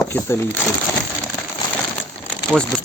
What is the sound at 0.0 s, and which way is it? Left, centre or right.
Speech, left.